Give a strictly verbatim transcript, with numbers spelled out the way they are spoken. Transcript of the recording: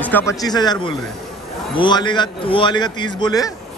इसका पच्चीस हजार बोल रहे हैं, वो वाले का वो वाले का तीस बोले।